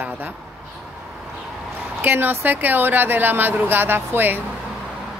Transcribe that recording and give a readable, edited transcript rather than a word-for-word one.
Que no sé qué hora de la madrugada fue.